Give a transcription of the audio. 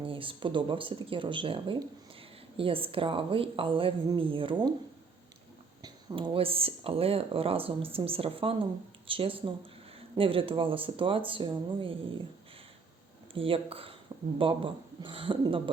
Мені сподобався, такий рожевий, яскравий, але в міру. Ось, але разом з цим сарафаном, чесно, не врятувала ситуацію. Ну і як баба на